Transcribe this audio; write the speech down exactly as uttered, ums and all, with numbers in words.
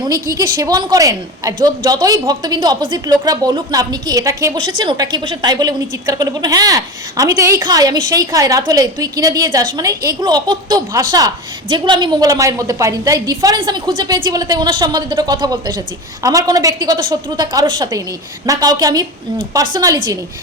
উনি কী কী সেবন করেন, আর যতই ভক্তবৃন্দ অপোজিট লোকরা বলুক না আপনি কি এটা খেয়ে বসেছেন ওটা খেয়ে বসে, তাই বলে উনি চিৎকার করে বলবেন হ্যাঁ আমি তো এই খাই আমি সেই খাই, রাত হলে তুই কিনে দিয়ে যাস, মানে এগুলো অকথ্য ভাষা যেগুলো আমি মঙ্গলা মায়ের মধ্যে পাইনি। তাই ডিফারেন্স আমি খুঁজে পেয়েছি বলে তাই ওনার সম্বন্ধে দুটো কথা বলতে এসেছি। আমার কোনো ব্যক্তিগত শত্রুতা কারোর সাথেই নেই, না কাউকে আমি পার্সোনালি চিনি।